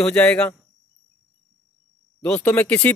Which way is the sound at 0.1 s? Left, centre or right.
Centre.